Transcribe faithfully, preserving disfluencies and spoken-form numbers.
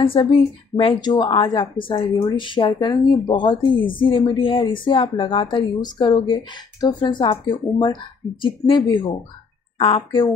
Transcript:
सभी मैं जो आज आपके साथ रेमेडी शेयर करूँगी बहुत ही इजी रेमेडी है। इसे आप लगातार यूज़ करोगे तो फ्रेंड्स आपके उम्र जितने भी हो, आपके।